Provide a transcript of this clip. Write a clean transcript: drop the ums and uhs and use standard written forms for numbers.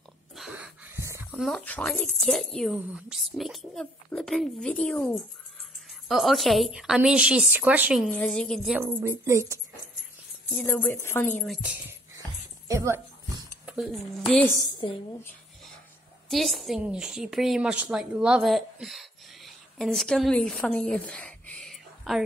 I'm not trying to get you. I'm just making a flipping video. Oh, okay. I mean, she's squashing, as you can tell, a little bit, like, it's a little bit funny, like, if like, put this thing, she pretty much, like, love it. And it's gonna be funny if I